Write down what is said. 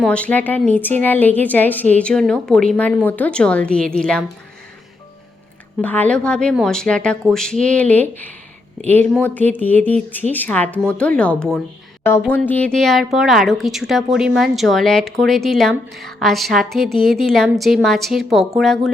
মশলাটা নিচে না লেগে যায় সেই জন্য পরিমাণ মতো জল দিয়ে দিলাম। ভালোভাবে মশলাটা কষিয়ে এলে এর মধ্যে দিয়ে দিচ্ছি স্বাদ মতো লবণ। লবণ দিয়ে দেওয়ার পর আরও কিছুটা পরিমাণ জল অ্যাড করে দিলাম। আর সাথে দিয়ে দিলাম যে মাছের পকোড়াগুলো।